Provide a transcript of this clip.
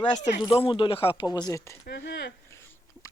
Вести додому до ляха повозити. Ага.